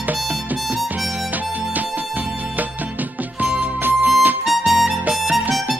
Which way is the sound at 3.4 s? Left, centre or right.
Right.